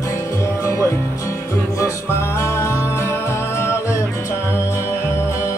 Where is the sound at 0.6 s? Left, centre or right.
Left.